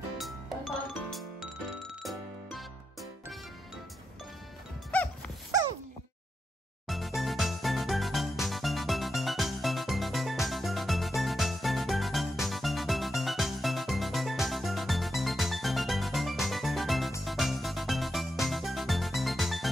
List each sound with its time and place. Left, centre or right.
0.2 s music: centre
4.9 s music: centre
7.2 s music: centre